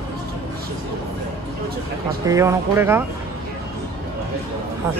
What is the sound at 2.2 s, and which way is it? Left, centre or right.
Speech, centre.